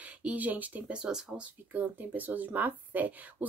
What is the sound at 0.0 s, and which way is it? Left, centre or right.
Speech, right.